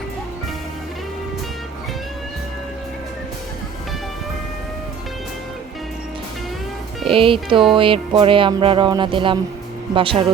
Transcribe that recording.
এই তো এরপরে আমরা রওনা দিলাম বাসার।